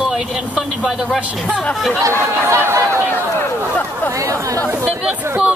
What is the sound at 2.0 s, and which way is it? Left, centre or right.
Speech, right.